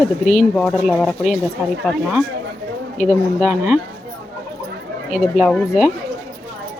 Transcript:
இது க்ரீன் பார்டரில் வரக்கூடிய இந்த சாரீ பார்க்கலாம். இது முந்தான, இது ப்ளவுஸு.